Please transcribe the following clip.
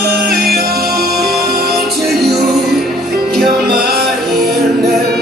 All to you, you're my end.